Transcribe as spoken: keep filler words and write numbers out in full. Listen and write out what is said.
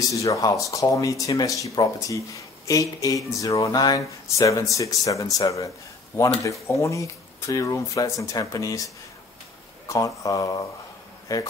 This is your house. Call me, Tim S G Property, eight eight zero nine, seven six seven seven. One of the only three-room flats in Tampines. Con, uh, air